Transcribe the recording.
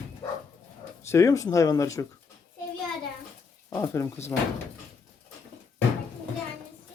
Seviyor musun hayvanları çok? Seviyorum. Aferin kızıma. Bakınca annesi.